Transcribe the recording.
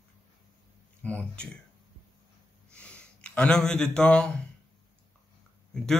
Mon Dieu. En un rien de temps, deux.